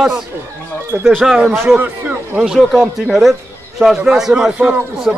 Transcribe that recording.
Că deja în joc am tineret și aș vrea să mai fac, să